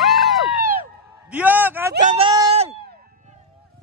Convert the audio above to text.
दियो कान्छा दाइ।